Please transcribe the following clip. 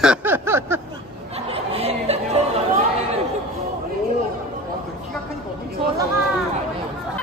올라가.